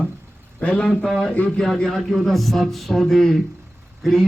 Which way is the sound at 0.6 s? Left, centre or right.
Left.